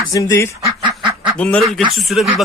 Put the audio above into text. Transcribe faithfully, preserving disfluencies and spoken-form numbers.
Bizim değil. Bunları bir geçici süre bir